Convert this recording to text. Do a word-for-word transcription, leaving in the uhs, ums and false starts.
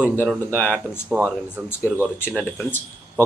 இந்த ரெண்டு தான் ஆட்டம்ஸ்க்கும் ஆர்கானிசம்ஸ்க்கும் இருக்க ஒரு சின்ன டிஃப்ரென்ஸ்.